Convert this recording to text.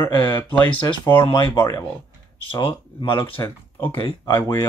places for my variable. So malloc said, okay, I will.